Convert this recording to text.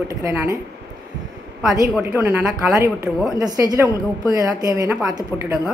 விட்டுக்கிறேன் நான். இப்போ அதையும் கொட்டிட்டு ஒன்று நல்லா கலரி விட்டுருவோம். இந்த ஸ்டேஜில் உங்களுக்கு உப்பு ஏதாவது தேவைன்னா பார்த்து போட்டுடுங்க.